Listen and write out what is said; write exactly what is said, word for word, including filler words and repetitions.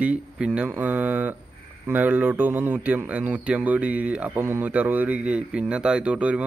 പിന്നെ മുകളിലോട്ട് പോകുമ്പോൾ നൂറ്റി നൂറ്റി അമ്പത് ഡിഗ്രി, അപ്പം മുന്നൂറ്ററുപത് ഡിഗ്രി ആയി. പിന്നെ താഴത്തോട്ട് വരുമ്പോൾ.